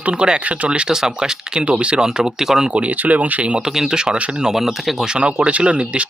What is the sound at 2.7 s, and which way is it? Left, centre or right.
Speech, right.